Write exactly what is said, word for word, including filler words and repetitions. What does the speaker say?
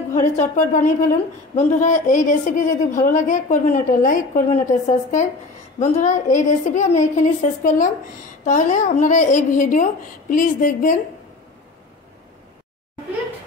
ঘরে চটপট বানিয়ে ফেলুন। বন্ধুরা, এই রেসিপি যদি ভালো লাগে করবেন একটা লাইক, করবেন একটা সাবস্ক্রাইব। বন্ধুরা, এই রেসিপি আমি এখানেই শেষ করলাম। তাহলে আপনারা এই ভিডিও প্লিজ দেখবেন।